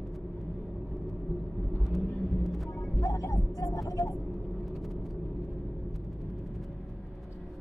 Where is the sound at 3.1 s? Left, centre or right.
Left.